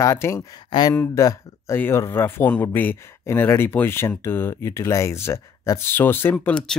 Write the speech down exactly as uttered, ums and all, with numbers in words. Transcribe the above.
Starting, and uh, your uh, phone would be in a ready position to utilize. That's so simple to.